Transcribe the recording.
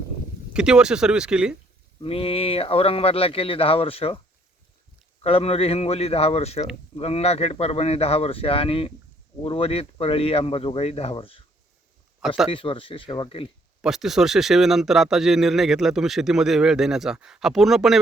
किती वर्ष सर्व्हिस केली? मी औरंगाबादला केली 10 वर्ष, कळमनुरी हिंगोली 10 वर्ष, गंगाखेड परभणी 10 वर्ष आणि उर्वरित परळी अंबाजोगाई 10 वर्ष. 35 वर्ष सेवा केली. 35 वर्ष सेवेनंतर आता जे निर्णय घेतला तुम्ही शेतीमध्ये वेळ देण्याचा, हा पूर्णपणे.